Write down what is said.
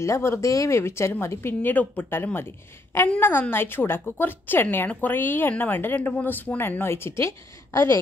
വെറുതെ വേവിച്ചാലും മതി, പിന്നീട് ഉപ്പിട്ടാലും മതി. എണ്ണ നന്നായി ചൂടാക്കും. കുറച്ച് എണ്ണയാണ്, കുറേ എണ്ണ വേണ്ട. 2-3 സ്പൂൺ എണ്ണ ഒഴിച്ചിട്ട് അതിലേക്ക്